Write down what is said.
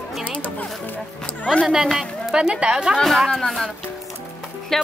哦，来来来，把你带个。来。